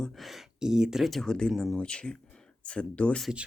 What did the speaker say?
І 3-я година ночі — це досить.